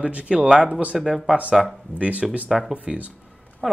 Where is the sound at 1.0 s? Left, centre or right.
Centre.